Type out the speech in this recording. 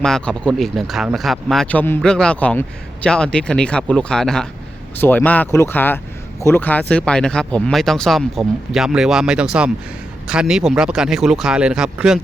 มากขอบพระคุณอีกหนึ่งครั้งนะครับ มาชมเรื่องราวของเจ้าอัลติสคันนี้ครับคุณลูกค้านะฮะสวยมากคุณลูกค้า คุณลูกค้าซื้อไปนะครับ ผมไม่ต้องซ่อม ผมย้ำเลยว่าไม่ต้องซ่อม คันนี้ผมรับประกันให้คุณลูกค้าเลยนะครับเครื่อง